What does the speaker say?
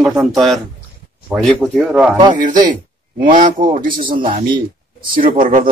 सङ्गठन तयार भएको थियो र हेर्दै उहाँको डिसिसनलाई हामी सिरोपर गर्दा।